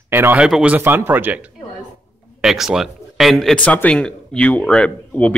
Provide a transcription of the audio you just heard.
And I hope it was a fun project. It was. Excellent. And it's something you will be